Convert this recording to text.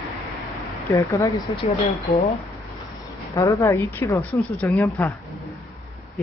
깨끗하게 설치가 되었고, 다르다 2kg 순수 정현파.